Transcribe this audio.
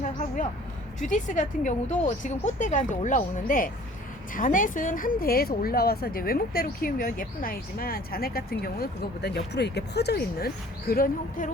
생각하고요. 주디스 같은 경우도 지금 꽃대가 이제 올라오는데, 자넷은 한 대에서 올라와서 이제 외목대로 키우면 예쁜 아이지만, 자넷 같은 경우는 그거보단 옆으로 이렇게 퍼져 있는 그런 형태로.